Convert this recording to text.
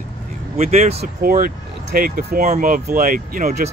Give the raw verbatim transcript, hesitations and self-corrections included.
Would their support take the form of, like, you know, just